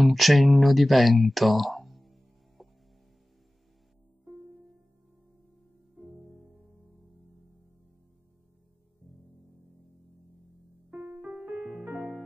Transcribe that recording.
Un cenno di vento.